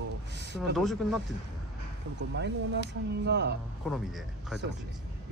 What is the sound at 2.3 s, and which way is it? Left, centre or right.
Speech, right.